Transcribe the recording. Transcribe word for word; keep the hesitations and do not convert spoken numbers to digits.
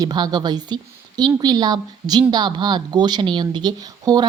ಭಾಗವಹಿಸಿ ಇಂಕ್ವಿಲಾಬ್ ಜಿಂದಾಬಾದ್ ಘೋಷಣೆಯೊಂದಿಗೆ ಹೋರಾಟ.